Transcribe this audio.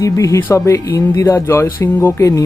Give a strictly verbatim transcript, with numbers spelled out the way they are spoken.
হিসাবে ইন্দিরা জয়সিংহকে।